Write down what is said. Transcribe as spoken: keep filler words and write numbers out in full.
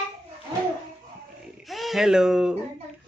Hello.